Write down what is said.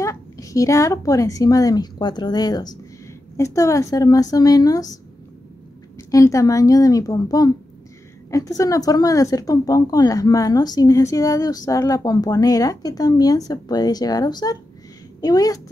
A girar por encima de mis cuatro dedos. Esto va a ser más o menos el tamaño de mi pompón. Esta es una forma de hacer pompón con las manos sin necesidad de usar la pomponera, que también se puede llegar a usar. Y voy a